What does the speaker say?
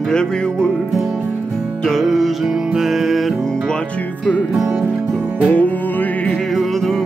Every word. Doesn't matter what you've heard, the holier the